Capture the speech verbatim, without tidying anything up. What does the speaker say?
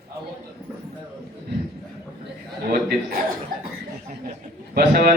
ಓದ್ತೀನಿ. ಬಸವ.